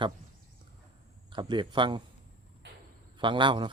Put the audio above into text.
ครับ ครับ เลขฝั่งลาวเนาะ